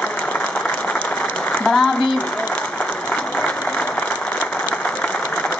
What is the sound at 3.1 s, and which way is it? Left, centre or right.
Applause, centre.